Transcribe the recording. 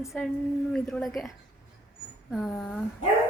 ಸಣ್ಣ ಇದ್ರೊಳಗೆ.